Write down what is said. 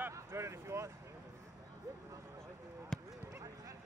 Jordan, if you want.